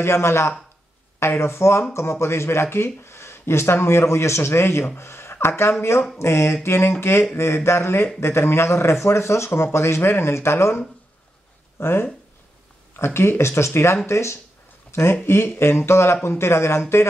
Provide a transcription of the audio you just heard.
llama la Aerofoam, como podéis ver aquí, y están muy orgullosos de ello. A cambio, tienen que darle determinados refuerzos, como podéis ver en el talón, aquí estos tirantes, y en toda la puntera delantera.